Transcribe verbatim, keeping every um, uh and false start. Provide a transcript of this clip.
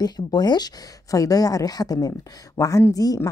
بيحبوهاش فيضيع الريحة تماما. وعندي.